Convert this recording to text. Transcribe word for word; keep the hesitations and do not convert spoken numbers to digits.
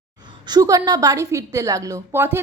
সুকন্যা বাড়ি ফিরতে লাগলো। পথে।